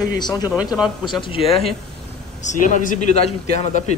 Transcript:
Rejeição de 99% de R, seguindo a visibilidade interna da película.